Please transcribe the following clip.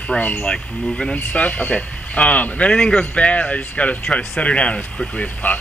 From like moving and stuff. Okay. If anything goes bad, I just got to try to set her down as quickly as possible.